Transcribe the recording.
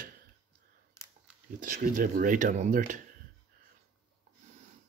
Get the screwdriver right down under it.